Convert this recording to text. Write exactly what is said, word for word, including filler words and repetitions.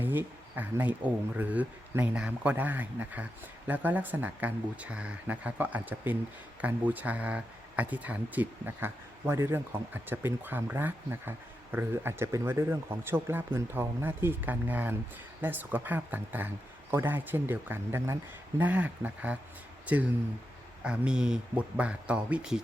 อ่าในโอ่งหรือในน้ำก็ได้นะคะ แล้วก็ลักษณะการบูชานะคะ ก็อาจจะเป็นการบูชาอธิษฐานจิตนะคะ ว่าด้วยเรื่องของอาจจะเป็นความรักนะคะ หรืออาจจะเป็นว่าด้วยเรื่องของโชคลาภเงินทองหน้าที่การงานและสุขภาพต่างๆ ก็ได้เช่นเดียวกัน ดังนั้นนาคนะคะ จึง อ่ามีบทบาทต่อวิถี